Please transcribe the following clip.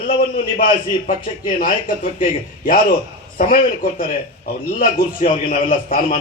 ಎಲ್ಲವನ್ನು ನಿಭಾಯಿಸಿ ಪಕ್ಷಕ್ಕೆ, ನಾಯಕತ್ವಕ್ಕೆ ಯಾರು ಸಮಯವನ್ನು ಕೊಡ್ತಾರೆ ಅವನ್ನೆಲ್ಲ ಗುರುತಿಸಿ ಅವರಿಗೆ ನಾವೆಲ್ಲ ಸ್ಥಾನಮಾನ.